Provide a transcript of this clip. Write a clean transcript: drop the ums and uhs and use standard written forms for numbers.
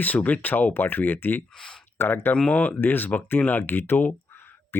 શુભેચ્છાઓ પાઠવી હતી. કાર્યક્રમમાં દેશભક્તિના ગીતો.